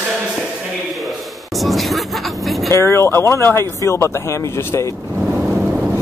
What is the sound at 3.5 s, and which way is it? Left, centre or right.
Speech, left.